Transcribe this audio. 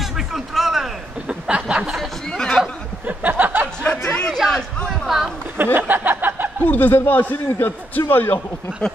Kontrolę! Gdzie ty idziesz? Kurde, zerwała się linka, trzymaj ją!